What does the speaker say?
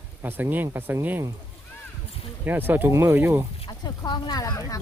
ปลาสะแงง ปลาสะแงง เนี่ย เสื้อถุงมืออยู่ เอาเชือกคล้องล่ะ เราไปทำ